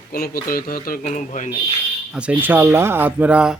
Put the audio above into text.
কোনো প্রতারিত হওয়ার কোনো ভয় নাই। আচ্ছা, ইনশাআল্লাহ আপনারা।